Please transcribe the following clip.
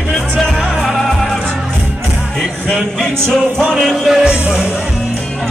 Taart. Ik geniet zo van het leven.